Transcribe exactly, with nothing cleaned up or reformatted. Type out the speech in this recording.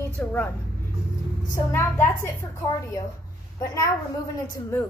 Need to run. So now that's it for cardio. But now we're moving into move.